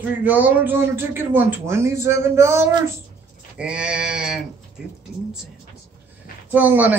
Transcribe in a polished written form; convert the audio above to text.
$3 on the ticket, $127.15. So I'm going to